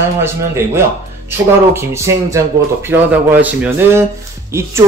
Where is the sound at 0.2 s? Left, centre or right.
Centre.